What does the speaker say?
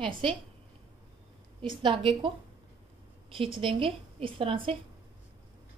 ऐसे इस धागे को खींच देंगे इस तरह से।